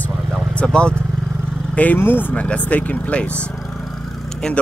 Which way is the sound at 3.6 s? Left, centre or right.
Centre.